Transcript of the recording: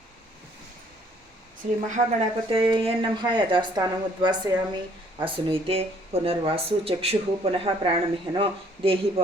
శ్రీ మహాగణపతయే నమః. యథాస్థానం ఉద్వాసయామి. అసునైతే పునర్వాసు చక్షుః పునః ప్రాణమిహనో దేహి.